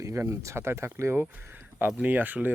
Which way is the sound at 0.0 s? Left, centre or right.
Right.